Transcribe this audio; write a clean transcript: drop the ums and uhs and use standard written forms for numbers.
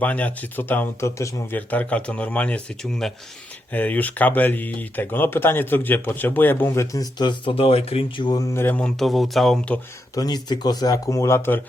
Czy co tam, to też mam wiertarka, ale to normalnie sobie ciągnę już kabel i tego. No pytanie, co gdzie potrzebuję, bo mówię, ten stodołę kręcił, on remontował całą, to nic, tylko sobie akumulator.